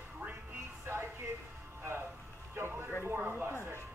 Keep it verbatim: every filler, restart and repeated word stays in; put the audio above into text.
Repeat side kick, uh, double inner Get ready for your forearm block punch. session.